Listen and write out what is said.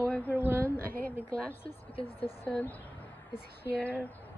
Hello everyone, I have the glasses because the sun is here.